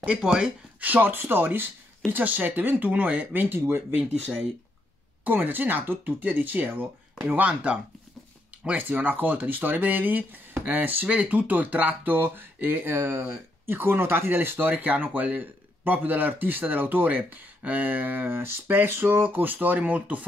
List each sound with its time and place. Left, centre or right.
0.0 s speech: centre
0.7 s speech: right
3.4 s speech: right
5.2 s speech: right
8.7 s speech: right
11.1 s speech: right
19.3 s speech: right